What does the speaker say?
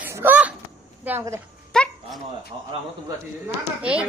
দে আমাকে দে। এই।